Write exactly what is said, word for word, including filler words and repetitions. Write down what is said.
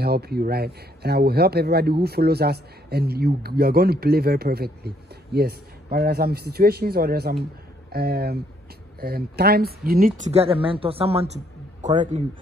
Help you, right? And I will help everybody who follows us, and you, you are going to play very perfectly. Yes, but there are some situations or there are some um, um, times you need to get a mentor, someone to correct you.